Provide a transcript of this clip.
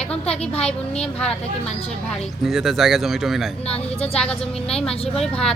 এখন থাকি ভাই বোন নিয়ে ভাড়া থাকি মানুষের বাড়ি। নিজেদের জায়গা জমি টমি নাই? না, নিজেদের জায়গা জমি নাই, মানুষের বাড়ি ভাড়া।